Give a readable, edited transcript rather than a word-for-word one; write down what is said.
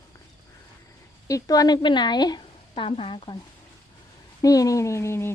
อีกตัวหนึ่งไปไหน ตามหาก่อน นี่นี่นี่นี่นี่